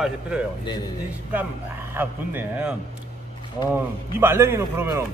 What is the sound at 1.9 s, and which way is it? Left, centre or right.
A man's voice, centre.